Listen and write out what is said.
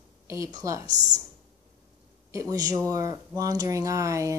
A plus. It was your wandering eye.